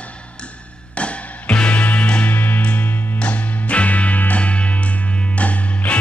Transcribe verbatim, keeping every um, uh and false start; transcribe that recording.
(no speech)